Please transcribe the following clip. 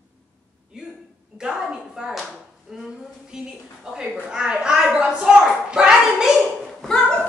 You, God need to fire you. Mm-hmm. He need, okay, bro. All right, bro. I'm sorry. Bro, I didn't mean it. Bro, what